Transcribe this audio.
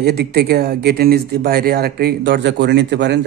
এদিক থেকে গেটের নিচ দিয়ে বাইরে আরেকটি দরজা করে নিতে পারেন।